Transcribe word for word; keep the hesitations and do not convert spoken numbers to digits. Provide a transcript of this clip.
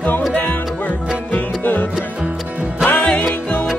Going down to work beneath the ground. I ain't going.